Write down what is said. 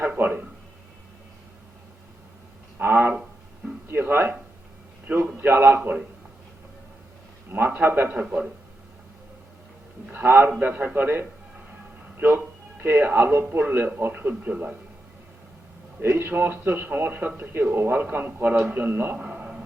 করে। আর কি হয়? চোখ জ্বালা করে, মাথা ব্যথা করে, ঘাড় ব্যথা করে, চোখে আলো পড়লে অসহ্য লাগে। এই সমস্ত সমস্যা থেকে ওভারকাম করার জন্য।